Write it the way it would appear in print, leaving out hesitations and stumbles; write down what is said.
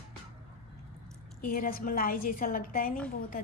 ये रसमलाई जैसा लगता है नहीं, बहुत।